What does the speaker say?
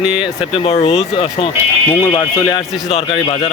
September রোজ মঙ্গলবার চলে আসছি সে তরকারি বাজার।